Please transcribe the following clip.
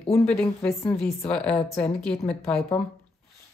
Unbedingt wissen, wie es zu Ende geht mit Piper.